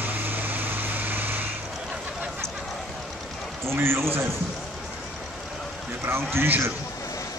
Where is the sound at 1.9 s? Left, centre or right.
Right.